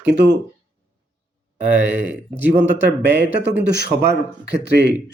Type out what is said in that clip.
কিন্তু জীবনযাত্রার ব্যয়টা তো কিন্তু সবার ক্ষেত্রে।